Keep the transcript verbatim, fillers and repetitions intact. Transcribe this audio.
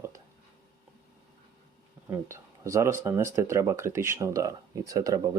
От. Зараз нанести треба критичний удар. І це треба.